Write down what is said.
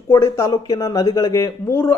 ಚಿಕ್ಕೋಡಿ ತಾಲೂಕಿನ ನದಿಗಳಿಗೆ 3.